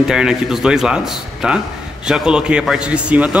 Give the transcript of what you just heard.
Interna aqui dos dois lados, tá? Já coloquei a parte de cima também.